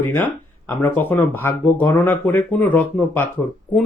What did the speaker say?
না। আমরা কখনো ভাগ্য গণনা করে কোনো রত্ন পাথর কোনো।